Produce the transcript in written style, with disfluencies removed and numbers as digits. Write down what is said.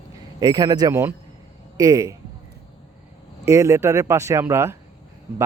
এইখানে যেমন এ লেটারের পাশে আমরা।